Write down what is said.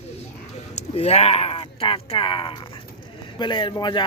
Ya, kakak. Belen mga.